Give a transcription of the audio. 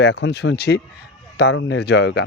এখন শুনছি তারুণ্যের জয়গান।